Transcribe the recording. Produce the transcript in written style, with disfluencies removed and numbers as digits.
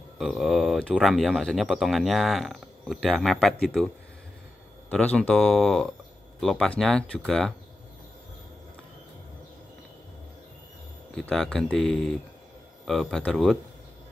Curam ya, maksudnya potongannya udah mepet gitu. Terus untuk lopasnya juga kita ganti butterwood.